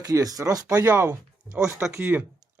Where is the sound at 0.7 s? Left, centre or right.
Right.